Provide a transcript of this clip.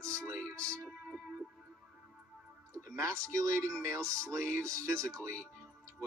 Slaves. Emasculating male slaves physically.